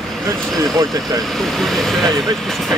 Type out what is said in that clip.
Weź Wojtek ten, tu nie przejedzie, weź poszukaj.